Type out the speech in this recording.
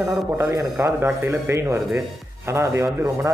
நேரம் போட்டாலே எனக்கு காது பேக் சைடில் பெயின் வருது. ஆனால் அது வந்து ரொம்ப நேரம்.